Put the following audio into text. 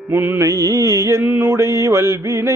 முன்னை என்னுடை வல்வினை.